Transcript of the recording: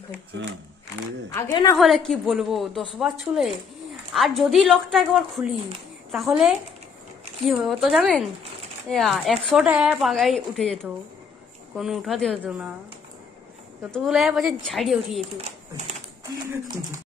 আগে না হলে কি বলবো, 10 বার ছুলে। আর যদি লকটা একবার খুলি তাহলে কি হতো জানেন? 100টা অ্যাপ আগাই উঠে যেত, কোনো উঠাতে হতো না। যতগুলো অ্যাপ আছে ঝাড়িয়ে উঠে যেত।